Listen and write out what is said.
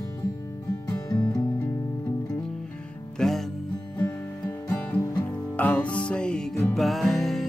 Then I'll say goodbye.